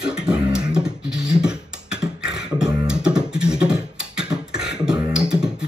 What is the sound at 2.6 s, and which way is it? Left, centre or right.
Beatboxing, centre.